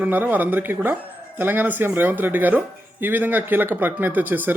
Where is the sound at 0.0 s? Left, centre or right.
Right.